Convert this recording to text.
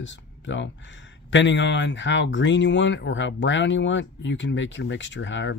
So depending on how green you want or how brown you want, you can make your mixture however